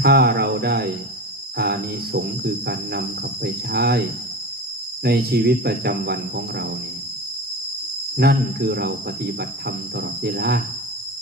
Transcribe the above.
ถ้าเราได้อานิสงส์คือการนำกลับไปใช้ ในชีวิตประจำวันของเรานี่ นั่นคือเราปฏิบัติธรรมตลอดเวลา